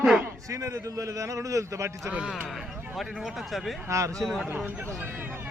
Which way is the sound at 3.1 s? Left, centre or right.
Centre.